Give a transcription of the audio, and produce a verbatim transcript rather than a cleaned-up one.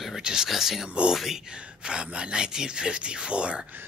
We were discussing a movie from uh, nineteen fifty-four.